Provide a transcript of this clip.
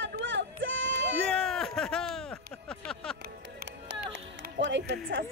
Well done! Yeah! What a fantastic